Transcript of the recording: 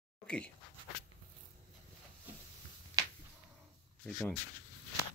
Cookie. What are you doing?